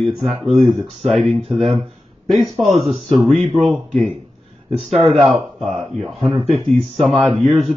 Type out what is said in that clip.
It's not really as exciting to them. Baseball is a cerebral game. It started out, 150 some odd years